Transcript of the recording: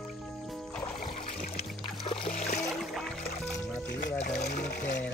Ba tí bây giờ mình chè.